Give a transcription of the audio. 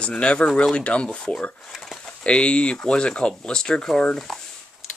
Never really done before. A, what is it called, blister card?